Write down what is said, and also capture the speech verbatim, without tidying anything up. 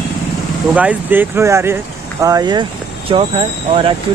तो गाइस देख लो यार, ये आ, ये चौक है और एक्चुअली।